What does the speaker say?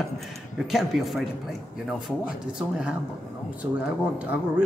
You can't be afraid to play, you know, for what? It's only a handball, you know. So I worked.